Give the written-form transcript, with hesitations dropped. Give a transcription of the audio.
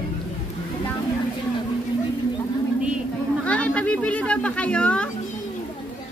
Ay, pabibili daw ba kayo?